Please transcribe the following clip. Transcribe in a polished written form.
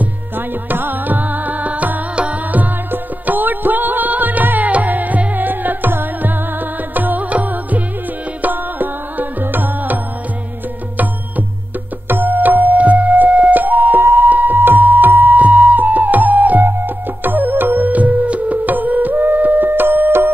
કાંઈ પ્રાણ. ઉઠો રે લખન જોગી બાંધવા રે.